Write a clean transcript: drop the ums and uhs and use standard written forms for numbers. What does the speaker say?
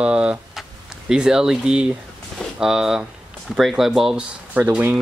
These LED brake light bulbs for the wing.